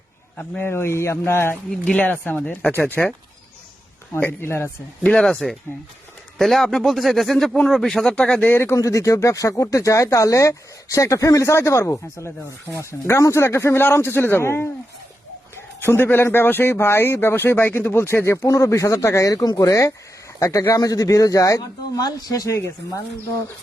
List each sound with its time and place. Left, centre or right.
0.6 s speech: left
1.8 s speech: left; by 3.1 s centre
4.1 s a man's voice: left
5.0 s speech: centre
8.4 s a man's voice: left
8.7 s speech: left
13.9 s a man's voice: left
18.4 s speech: left
20.7 s speech: left
22.5 s speech: left